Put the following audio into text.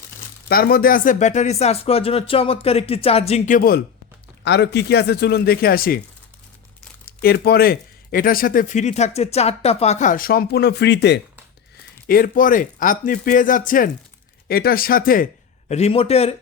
তার মধ্যে আছে ব্যাটারি চার্জ করার জন্য চমৎকার একটি চার্জিং কেবল। আরও কী কী আছে চলুন দেখে আসি। এরপরে এটার সাথে ফ্রি থাকছে চারটা পাখা সম্পূর্ণ ফ্রিতে। এরপরে আপনি পেয়ে যাচ্ছেন এটার সাথে রিমোটের।